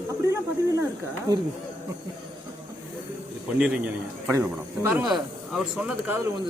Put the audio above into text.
அப்படியெல்லாம் பதவியெல்லாம் இருக்கா? இது பண்ணிடுறீங்க நீங்கள். பண்ணிடுவோம் மேடம். பாருங்க, அவர் சொன்னது காதுல விழுந்தது.